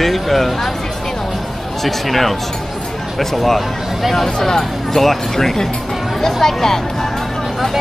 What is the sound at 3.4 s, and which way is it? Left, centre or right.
Speech, centre.